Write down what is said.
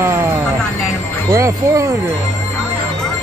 I'm not an animal. We're at 400.